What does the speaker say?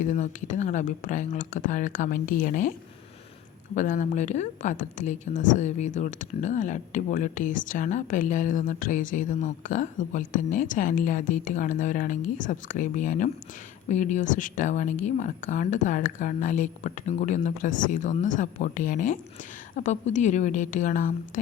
ചെയ്ത് നോക്കിയിട്ട് നിങ്ങളുടെ അഭിപ്രായങ്ങളൊക്കെ താഴെ കമൻറ്റ് ചെയ്യണേ. അപ്പോൾ അതാ നമ്മളൊരു പാത്രത്തിലേക്കൊന്ന് സെർവ് ചെയ്ത് കൊടുത്തിട്ടുണ്ട്. നല്ല അടിപൊളി ടേസ്റ്റാണ്. അപ്പോൾ എല്ലാവരും ഇതൊന്ന് ട്രൈ ചെയ്ത് നോക്കുക. അതുപോലെ തന്നെ ചാനൽ ആദ്യമായിട്ട് കാണുന്നവരാണെങ്കിൽ സബ്സ്ക്രൈബ് ചെയ്യാനും വീഡിയോസ് ഇഷ്ടമാവുകയാണെങ്കിൽ മറക്കാണ്ട് താഴെ കാണുന്ന ലൈക്ക് ബട്ടണും കൂടി ഒന്ന് പ്രസ് ചെയ്തൊന്ന് സപ്പോർട്ട് ചെയ്യണേ. അപ്പോൾ പുതിയൊരു വീഡിയോ ആയിട്ട് കാണാം.